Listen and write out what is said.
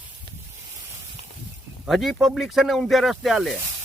હજી પબ્લિક છે ને ઊંધે રસ્તે હાલે.